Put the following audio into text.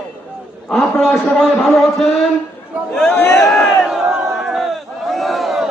আপনারা সবাই ভালো আছেন?